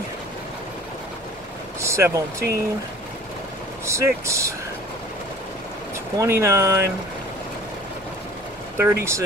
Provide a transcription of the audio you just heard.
17, 6, 29, 36.